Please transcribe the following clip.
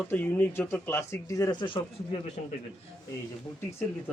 যত ইউনিক, যত classic design আছে, সব সুফিয়া ফ্যাশন পাবেন। এই যে বুটিক্সের ভিতরে।